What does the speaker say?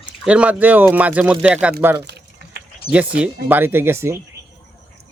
এর মধ্যে ও মাঝে মধ্যে এক আধবার গেছি, বাড়িতে গেছি।